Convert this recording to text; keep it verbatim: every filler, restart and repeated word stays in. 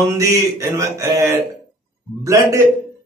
The uh, blood.